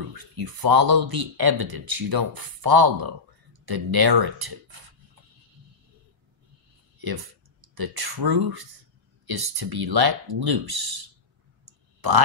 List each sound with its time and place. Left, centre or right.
0.1 s speech: right
7.0 s speech: right
11.6 s clicking: right